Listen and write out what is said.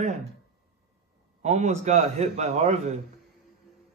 Almost got hit by Harvick.